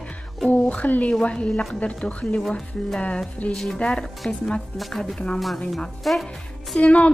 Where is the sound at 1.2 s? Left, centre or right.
Left.